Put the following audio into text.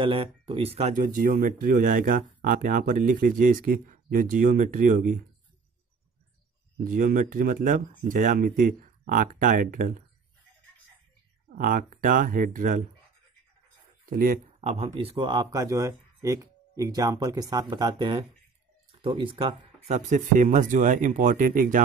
है तो इसका जो जियोमेट्री हो जाएगा, आप यहाँ पर लिख लीजिए इसकी जो जियोमेट्री होगी, जियोमेट्री मतलब ज्यामिति, ऑक्टाहेड्रल, ऑक्टाहेड्रल। चलिए अब हम इसको आपका जो है एक एग्जाम्पल के साथ बताते हैं। तो इसका सबसे फेमस जो है इम्पोर्टेंट एग्जाम्पल।